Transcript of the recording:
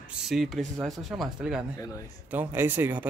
Se precisar é só chamar, tá ligado, né? É nóis. Então é isso aí, rapaziada.